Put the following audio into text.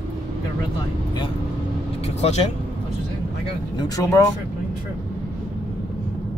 Got a red light. Yeah. You can clutch in? Clutch is in. I got it. Neutral, bro? Trip, don't even trip.